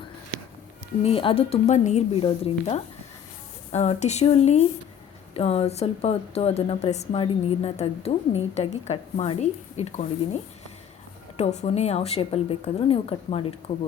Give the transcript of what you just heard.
ಅದು ತುಂಬ ನೀರು ಬಿಡೋದ್ರಿಂದ ಟಿಶ್ಯೂಲಿ ಸ್ವಲ್ಪ ಹೊತ್ತು ಅದನ್ನು ಪ್ರೆಸ್ ಮಾಡಿ ನೀರನ್ನ ತೆಗೆದು ನೀಟಾಗಿ ಕಟ್ ಮಾಡಿ ಇಟ್ಕೊಂಡಿದ್ದೀನಿ. ಟೋಫುನೇ ಯಾವ ಶೇಪಲ್ಲಿ ಬೇಕಾದರೂ ನೀವು ಕಟ್ ಮಾಡಿ ಇಟ್ಕೋಬೋದು.